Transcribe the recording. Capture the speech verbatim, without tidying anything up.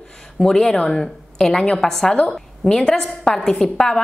Murieron el año pasado mientras participaban.